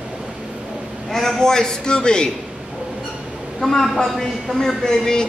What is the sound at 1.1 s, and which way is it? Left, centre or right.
A man's voice, centre.